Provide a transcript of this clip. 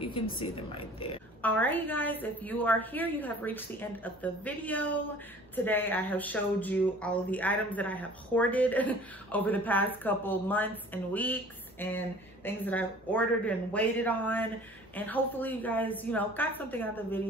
You can see them right there. All right, you guys, if you are here, you have reached the end of the video. Today, I have showed you all of the items that I have hoarded over the past couple months and weeks and things that I've ordered and waited on. And hopefully you guys, you know, got something out of the video.